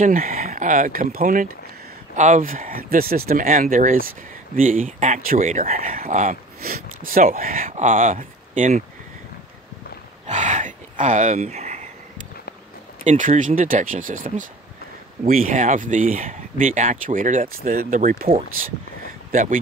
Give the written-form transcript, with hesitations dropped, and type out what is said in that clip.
Component of the system, and there is the actuator. In intrusion detection systems, we have the actuator. That's the reports that we